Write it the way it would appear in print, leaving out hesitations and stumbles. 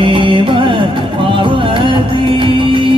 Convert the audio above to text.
Parvathi.